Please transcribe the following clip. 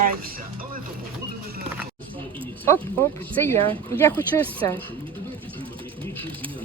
Оп-оп, це я. Я хочу ось це.